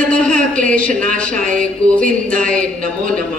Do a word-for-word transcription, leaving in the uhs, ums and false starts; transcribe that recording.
क्लेशनाशाय गोविंदाय नमो नमः।